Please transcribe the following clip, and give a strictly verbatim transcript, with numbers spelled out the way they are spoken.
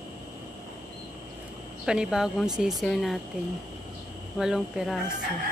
Panibagong sisiw natin. Walong piraso.